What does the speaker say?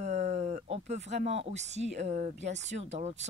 On peut vraiment aussi, bien sûr, dans l'autre sens,